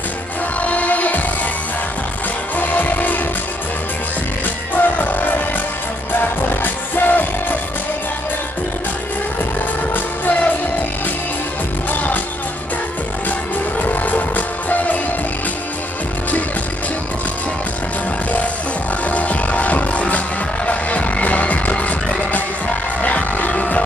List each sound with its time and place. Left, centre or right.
0.6 s music: left
2.5 s music: left
4.7 s music: left
9.9 s music: left
11.9 s music: left
13.7 s music: left
19.0 s music: left